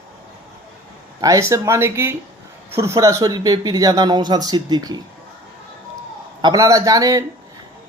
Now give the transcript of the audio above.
ISF মানে কি? ফুরফুরা শরীফে পীরজাদা নওশাদ সিদ্দিকী। আপনারা জানেন।